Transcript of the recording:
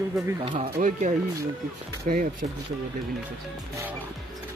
कभी। हाँ वो क्या ही कुछ कहे अपशब्द तो बोले भी नहीं कुछ।